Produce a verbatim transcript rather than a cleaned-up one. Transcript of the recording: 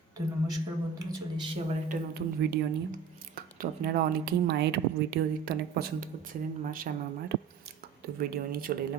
তো নমস্কার বন্ধুরা, চলে এসেছি আবার একটা নতুন ভিডিও নিয়ে। তো আপনারা অনেকেই মায়ের ভিডিও দেখতে অনেক পছন্দ করছিলেন, মা শ্যামা মার। তো ভিডিও নিয়ে চলে এলাম।